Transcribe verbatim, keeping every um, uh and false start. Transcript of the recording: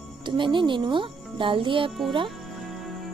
तो मैंने नेनुआ डाल दिया है पूरा।